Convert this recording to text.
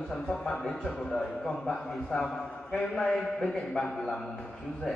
Chăm sóc bạn đến trọn cuộc đời. Còn bạn thì sao? Ngày hôm nay bên cạnh bạn là một chú rể.